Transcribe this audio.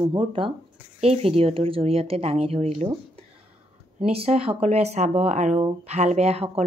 মুহূৰ্ত এই ভিডিঅ'টোৰ জৰিয়তে দাঙি ধৰিলোঁ। নিশ্চয় সকলোৱে চাব আৰু ভাল বেয়া সকলো।